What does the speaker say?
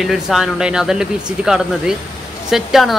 ഒരു സാധനം ഉണ്ടായിന്, അതെല്ലാം പിരിച്ചിട്ട് കടന്നത് സെറ്റാണ്.